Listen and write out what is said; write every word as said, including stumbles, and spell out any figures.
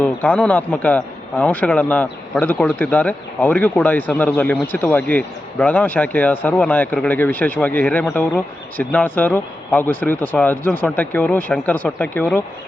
ಕಾನೂನಾತ್ಮಕ ಅಂಶಗಳನ್ನು ಪಡೆದುಕೊಳ್ಳುತ್ತಿದ್ದಾರೆ. ಅವರಿಗೂ ಕೂಡ ಈ ಸಂದರ್ಭದಲ್ಲಿ ಮುಂಚಿತವಾಗಿ ಬೆಳಗಾವಿ ಶಾಖೆಯ ಸರ್ವ ನಾಯಕರುಗಳಿಗೆ, ವಿಶೇಷವಾಗಿ ಹಿರೇಮಠವರು, ಸಿದ್ನಾಳ್ ಸರು ಹಾಗೂ ಶ್ರೀಯುತ ಸ್ವ ಅರ್ಜುನ್ ಸೊಂಟಕ್ಕಿಯವರು, ಶಂಕರ್ ಸೊಂಟಕ್ಕಿಯವರು.